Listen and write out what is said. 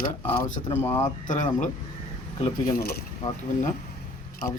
ആവശ്യത്തിന് മാത്രമേ നമ്മൾ കിളിപ്പിക്കുന്നുള്ളൂ. ബാക്കി പിന്നെ.